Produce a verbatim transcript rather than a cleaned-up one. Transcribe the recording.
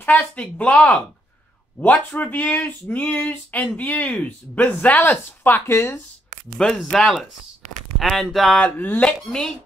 Fantastic blog. Watch reviews, news, and views. Bezalis, fuckers. Bezalis. And uh, let me